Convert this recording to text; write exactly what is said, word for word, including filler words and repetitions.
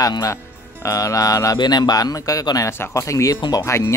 Là là là bên em bán các cái con này là xả kho thanh lý, không bảo hành nhá.